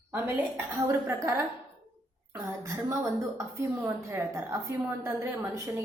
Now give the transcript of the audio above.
ಆಮೇಲೆ ಅವರ ಪ್ರಕಾರ ಧರ್ಮ ಒಂದು ಅಫೀಮು ಅಂತ ಹೇಳ್ತಾರೆ. ಅಫೀಮು ಅಂತಂದರೆ ಮನುಷ್ಯನಿಗೆ.